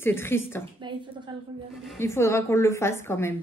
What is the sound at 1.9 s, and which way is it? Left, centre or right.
Speech, centre.